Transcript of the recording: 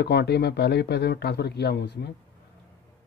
Account है, मैं पहले भी पैसे में ट्रांसफ़र किया हूँ इसमें।